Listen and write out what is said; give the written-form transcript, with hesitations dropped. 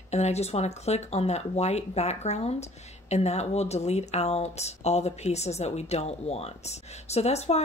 And then I just want to click on that white background, and that will delete out all the pieces that we don't want. So that's why